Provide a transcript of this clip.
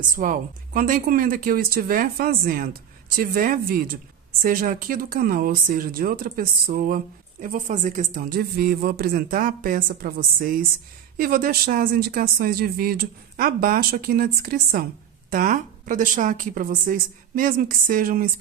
Pessoal, quando a encomenda que eu estiver fazendo tiver vídeo, seja aqui do canal ou seja de outra pessoa, eu vou fazer questão de vir, vou apresentar a peça para vocês e vou deixar as indicações de vídeo abaixo aqui na descrição, tá? Para deixar aqui para vocês, mesmo que seja uma